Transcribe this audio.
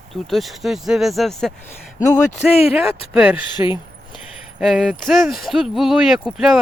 Тут ось хтось зав'язався. Ну, оцей ряд перший. Це тут було, я купляла.